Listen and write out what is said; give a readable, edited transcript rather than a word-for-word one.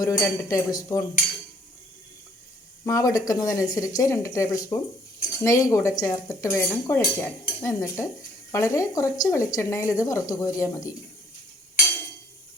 ഒരു 2 table spoon, മാവെടുക്കുന്നതനുസരിച്ച് 2 table spoon നെയ്യ് കൂടെ ചേർത്തിട്ട് വേണം കുഴയ്ക്കാൻ. എന്നിട്ട് വളരെ കുറച്ച് വെളിച്ചെണ്ണയിൽ ഇത് വറുത്ത് കോരിയാൽ മതി.